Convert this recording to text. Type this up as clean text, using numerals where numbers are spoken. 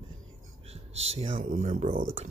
See, I don't remember all the